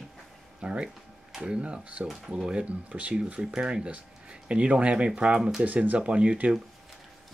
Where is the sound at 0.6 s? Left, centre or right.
Right.